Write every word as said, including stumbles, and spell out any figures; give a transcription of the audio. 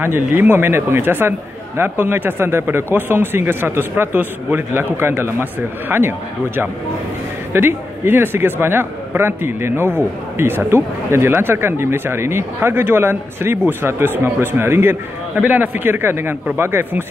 Hanya lima minit pengecasan dan pengecasan daripada kosong sehingga seratus peratus boleh dilakukan dalam masa hanya dua jam. Jadi, inilah sedikit sebanyak peranti Lenovo P satu yang dilancarkan di Malaysia hari ini. Harga jualan seribu seratus sembilan puluh sembilan ringgit. Dan bila anda fikirkan dengan pelbagai fungsi